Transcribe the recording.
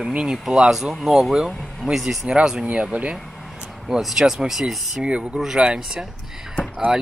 Мини-плазу новую. Мы здесь ни разу не были. Вот, сейчас мы всей семьей выгружаемся. А